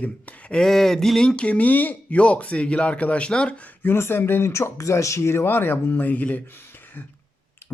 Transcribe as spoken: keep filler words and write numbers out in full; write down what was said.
E, dilin kemiği yok sevgili arkadaşlar. Yunus Emre'nin çok güzel şiiri var ya bununla ilgili.